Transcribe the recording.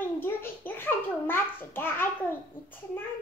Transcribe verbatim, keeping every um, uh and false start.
Do you can do magic and I go eat banana.